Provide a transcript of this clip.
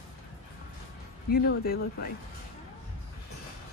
You know what they look like.